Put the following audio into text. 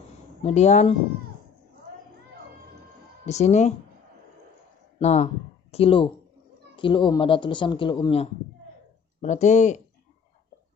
Kemudian di sini, nah, kilo ohm, ada tulisan kilo ohmnya. Berarti.